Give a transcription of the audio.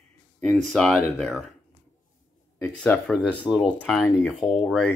inside of there, except for this little tiny hole right